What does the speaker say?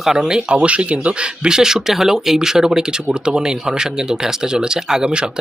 কারণ নেই, অবশ্যই কিন্তু বিশেষ সূত্রে হলেও এই বিষয়ের উপরে কিছু গুরুত্বপূর্ণ ইনফরমেশন কিন্তু উঠে আসতে চলেছে আগামী সপ্তাহে।